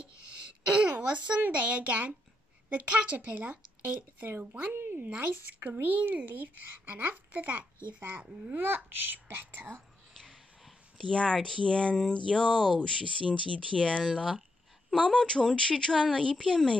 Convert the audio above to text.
Was Sunday again. The caterpillar ate through one nice green leaf, and after that he felt much better. 第二天又是星期天了，毛毛虫吃穿了一片美。